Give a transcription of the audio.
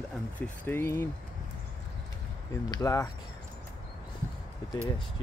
And 15 in the black, the DSG.